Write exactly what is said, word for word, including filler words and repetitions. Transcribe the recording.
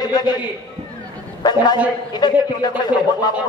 ᱞᱟᱹᱜᱤᱫ ᱢᱮᱱᱠᱷᱟᱱ ᱤᱱᱟᱹ ᱛᱮᱜᱮ ᱚᱸᱰᱮ ᱠᱷᱚᱡ ᱦᱚᱯᱚᱱ ᱵᱟᱹᱵᱩ।